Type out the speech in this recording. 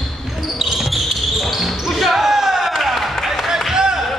Good shot!